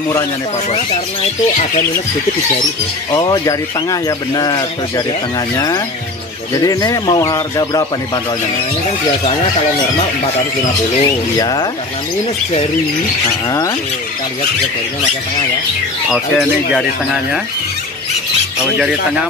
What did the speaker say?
Murahnya nih Pak Bos? Karena itu ada minus sedikit di jari, Bos. Oh, jari tengah ya, benar. Tuh jari tengahnya. Jadi ini mau harga berapa nih bandrolnya? Nah, ini kan biasanya kalau normal 450. Iya. Karena minus jari. Tuh, kita lihat juga jarinya masih tengah ya. Oke, ini jari tengahnya. Kalau jari tengah.